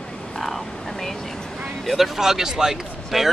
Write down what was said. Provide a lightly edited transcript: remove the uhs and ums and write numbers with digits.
Wow, amazing. The other frog is like